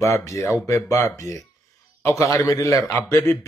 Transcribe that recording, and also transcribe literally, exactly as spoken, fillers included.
B'a bien, aw bɛɛ b'a bien. Aw ka armée de l'air, a bɛɛ bɛ.